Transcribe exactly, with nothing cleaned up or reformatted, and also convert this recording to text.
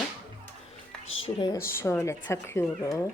Şuraya şöyle takıyoruz.